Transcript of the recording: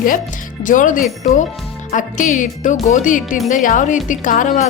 ಜೋಳದ ಹಿಟ್ಟು, ಅಕ್ಕಿ ಹಿಟ್ಟು, ಗೋಧಿ ಹಿಟ್ಟಿಂದ ಯಾವ ರೀತಿ ಖಾರವಾದ.